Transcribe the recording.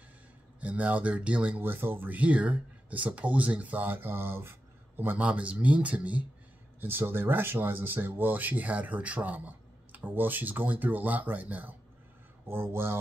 And now they're dealing with over here this opposing thought of, well, my mom is mean to me. And so they rationalize and say, well, she had her trauma, or well, she's going through a lot right now, or well,